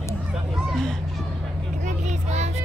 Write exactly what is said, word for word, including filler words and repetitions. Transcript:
Can I please go?